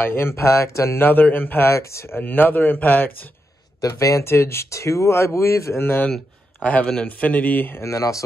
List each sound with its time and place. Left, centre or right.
0.0 s speech: left
0.9 s speech: left
1.7 s speech: left
2.0 s speech: left
4.0 s speech: left
5.8 s speech: left
6.6 s speech: left
7.8 s speech: left